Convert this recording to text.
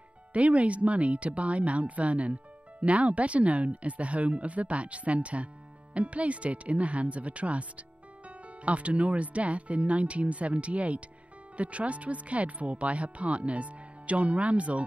They raised money to buy Mount Vernon, now better known as the home of the Batch Centre, and placed it in the hands of a trust. After Nora's death in 1978, the trust was cared for by her partners, John Ramsell